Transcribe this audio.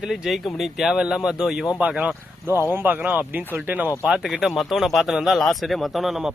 ஜெயிக்க முடியும். தேவையில்லாம அதோ இவன் பார்க்கறான், அதோ அவன் பார்க்கறான் அப்படின்னு சொல்லிட்டு நம்ம பார்த்துக்கிட்டு மற்றவனை பார்த்துன்னு இருந்தா லாஸ்ட் டே மற்றவனை நம்ம.